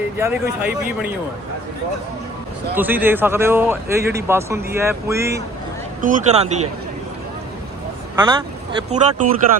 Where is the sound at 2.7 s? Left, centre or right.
Centre.